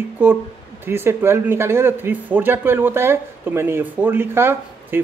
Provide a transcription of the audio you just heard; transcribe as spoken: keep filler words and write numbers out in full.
को थ्री से ट्वेल्व निकालेंगे तो थ्री फोर जा ट्वेल्व होता है, तो मैंने ये फोर लिखा। थ्री।